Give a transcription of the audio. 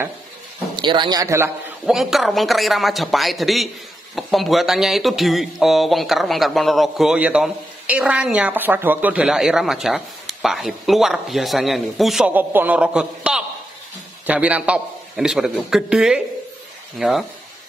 Eranya adalah Wengker era Majapahit. Jadi pembuatannya itu di Wengker Ponorogo ya toh. Eranya pas pada waktu adalah era Majapahit. Luar biasanya nih. Pusaka Ponorogo top. Jaminan top. Ini seperti itu. Gede ya.